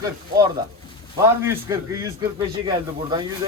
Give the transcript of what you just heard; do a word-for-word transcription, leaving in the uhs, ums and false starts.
Kırk orada. Var mı yüz kırkı? yüz kırk beşi geldi buradan. yüz.